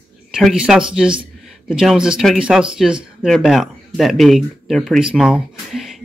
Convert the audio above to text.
Turkey sausages, the Jones's turkey sausages, they're about that big. They're pretty small.